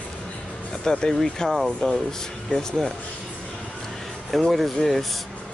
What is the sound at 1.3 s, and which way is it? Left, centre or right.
Speech, centre.